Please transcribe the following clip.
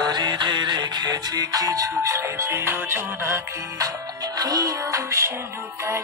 শরীরে রেখেছি কিছু স্মৃতি ও জোনাকি। প্রিয় উষ্ণতা।